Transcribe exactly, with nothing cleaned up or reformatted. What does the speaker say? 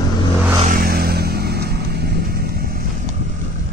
(no speech)